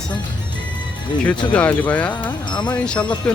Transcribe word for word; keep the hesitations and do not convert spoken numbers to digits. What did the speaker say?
Kötü galiba ya ama inşallah.